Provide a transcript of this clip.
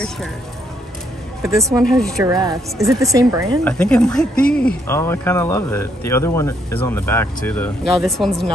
Shirt. But this one has giraffes. Is it the same brand? I think it might be. Oh, I kind of love it. The other one is on the back too, though. No, this one's not.